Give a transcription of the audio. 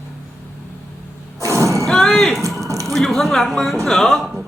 เฮ้ย กูอยู่ข้างหลังมึงเหรอ